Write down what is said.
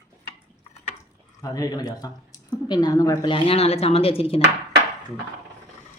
അത് കഴിക്കണ ഗ്യാസാ. പിന്നെ ഒന്നും കുഴപ്പമില്ല. ഞാൻ നല്ല ചമ്മന്തി വെച്ചിരിക്കുന്നത്.